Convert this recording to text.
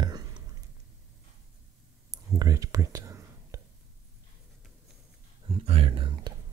Great Britain and Ireland.